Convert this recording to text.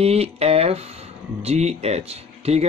EFGH, ठीक है।